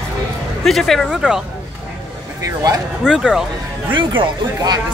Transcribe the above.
Who's your favorite Ru girl? My favorite what? Ru girl. Ru girl. Oh God, this